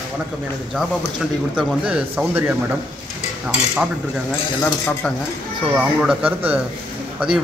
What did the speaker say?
வணக்கம். எனக்கு job opportunity கொடுத்தவங்க வந்து சௌந்தர்யா மேடம். அவங்க சாப்பிட்டுட்டு இருக்காங்க, எல்லோரும் சாப்பிட்டாங்க. ஸோ அவங்களோட கருத்தை பதிவு.